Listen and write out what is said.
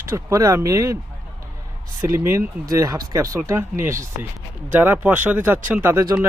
পরে আমি সিলিমিন যে হাফ ক্যাপসুলটা নিয়ে এসেছি। যারা পয়সা চাচ্ছেন তাদের জন্য।